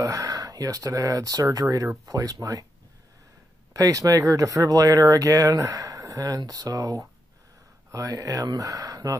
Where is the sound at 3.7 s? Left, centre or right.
Right.